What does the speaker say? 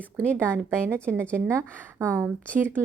తీసుకుని దానిపైన చిన్న చిన్న చీరికలు.